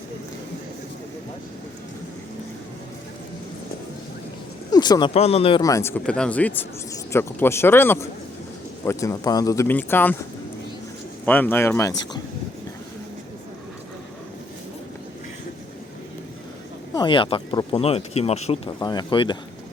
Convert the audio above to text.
Ну, все, напевно, на Вірменську. Підемо звідси. Спочатку площа Ринок, потім, напевно, до Домінікан, потім на Вірменську. Ну, я так пропоную такий маршрут, а там як вийде.